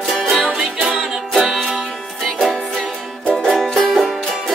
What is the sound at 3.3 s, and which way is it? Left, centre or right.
Music, centre.